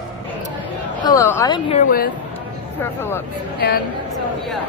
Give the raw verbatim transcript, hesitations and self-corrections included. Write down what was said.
Hello, I am here with Sarah Phillips and Sophia.